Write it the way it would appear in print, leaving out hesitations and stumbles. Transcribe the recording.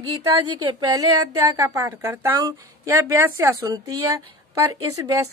गीता जी के पहले अध्याय का पाठ करता हूँ। यह वेश्या सुनती है, पर इस वेश्या।